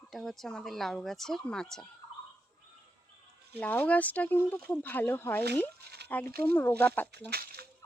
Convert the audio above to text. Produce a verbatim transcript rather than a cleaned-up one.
এটা হচ্ছে আমাদের লাউ গাছের মাচা। লাউ গাছটা কিন্তু খুব ভালো হয়নি, একদম রোগা পাতলা।